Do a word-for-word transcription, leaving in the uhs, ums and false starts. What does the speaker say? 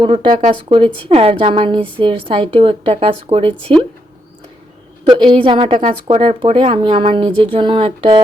পুরোটা কাজ করেছি আর জামার নিচের সাইডেও একটা কাজ করেছি। তো এই জামাটা কাজ করার পরে আমি আমার নিজের জন্য একটা।